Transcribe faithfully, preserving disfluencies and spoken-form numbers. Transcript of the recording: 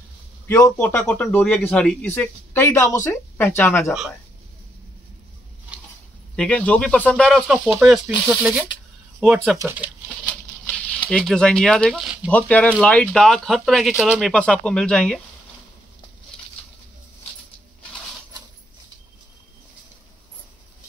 Pure Kota cotton डोरिया की साड़ी, इसे कई दामों से पहचाना जाता है। ठीक है, जो भी पसंद आ रहा है उसका फोटो या स्क्रीनशॉट लेके व्हाट्सएप करते हैं। एक डिजाइन ये आ जाएगा, बहुत प्यारा, लाइट डार्क हर तरह के कलर मेरे पास आपको मिल जाएंगे।